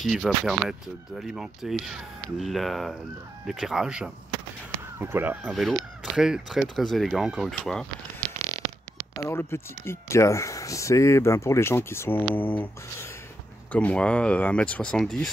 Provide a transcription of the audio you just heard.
Qui va permettre d'alimenter l'éclairage. Donc voilà, un vélo très très très élégant encore une fois. Alors le petit hic, c'est pour les gens qui sont comme moi, 1m70.